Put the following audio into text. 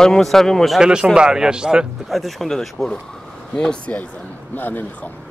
آقای موسوی مشکلشون برگشته. قطعش کن داداش، برو. مرسی عزیزم، نه نمی‌خوام.